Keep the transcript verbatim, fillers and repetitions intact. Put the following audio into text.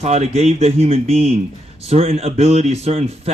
Ta'ala gave the human being certain abilities, certain